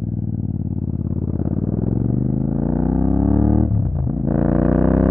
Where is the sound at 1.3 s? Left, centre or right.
Centre.